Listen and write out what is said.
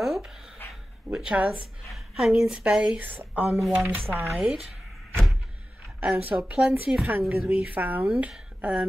Which has hanging space on one side. So plenty of hangers we found.